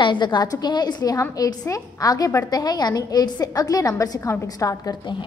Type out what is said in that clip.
Lines लगा चुके हैं, इसलिए हम 8 से आगे बढ़ते हैं, यानी 8 से अगले नंबर से काउंटिंग स्टार्ट करते हैं।